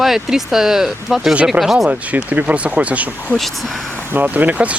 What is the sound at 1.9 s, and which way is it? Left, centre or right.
Speech, right.